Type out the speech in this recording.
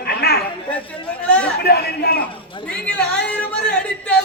அண்ணா, செல்வங்களே, எப்படியாக இருந்தாலும் நீங்கள் 1000 முறை அடித்தால்.